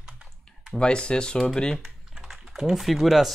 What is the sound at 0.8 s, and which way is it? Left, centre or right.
Speech, centre.